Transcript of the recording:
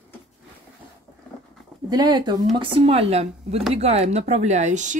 Для этого мы максимально выдвигаем направляющие.